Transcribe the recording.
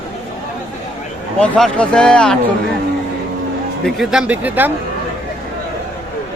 50 কছে 48। বিক্রির দাম, বিক্রির দাম?